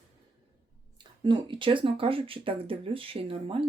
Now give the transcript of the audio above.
Ну, і чесно кажучи, так дивлюсь, ще й нормально.